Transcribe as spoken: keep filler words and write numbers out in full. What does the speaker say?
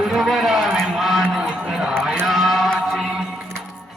दूरवरा विमान उतरायाची.